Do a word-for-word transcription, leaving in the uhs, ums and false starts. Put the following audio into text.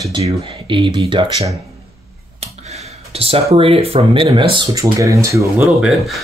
To do abduction. To separate it from minimus, which we'll get into a little bit,